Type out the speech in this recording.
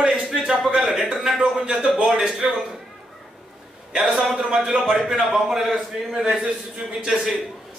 History చెప్పగలడు. Internet open చేస్తే బోల్డ్ history ఉంది. ఎర్ర సముద్రం మధ్యలో పడిపోయిన బొమ్మలు స్క్రీన్ మీద వేసేసి చూపించేసి.